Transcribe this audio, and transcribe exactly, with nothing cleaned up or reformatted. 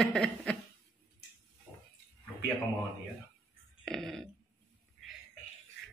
रुपया कमाओ नहीं यार।